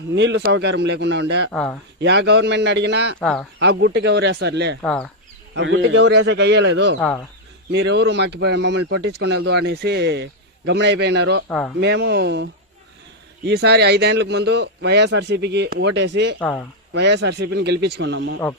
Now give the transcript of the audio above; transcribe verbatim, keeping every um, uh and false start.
నీళ్లు సౌకర్యం లేకుండా ఉండే. ఆ, యా గవర్నమెంట్ అడిగినా ఆ, ఆ గుట్టుకి ఎవరు వేస్తారులే, ఆ, ఆ గుట్టుకి ఎవరు వేసే అయ్యలేదు, ఆ, మీరెవరు మాకు ప- మమ్మల్ని పట్టించుకునేది అనేసి గమనైపోయినారు. ఆ. మేము ఈసారి ఐదేళ్లకు ముందు వైఎస్ఆర్సీపీకి ఓటేసి ఆ, వైఎస్ఆర్సీపీని గెలిపించుకున్నాము. ఓకే.